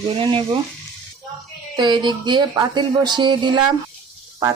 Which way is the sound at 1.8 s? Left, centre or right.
Centre.